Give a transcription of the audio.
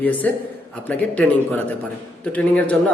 এ আপনাকে ট্রেনিং করাতে পারে। তো ট্রেনিংয়ের জন্য।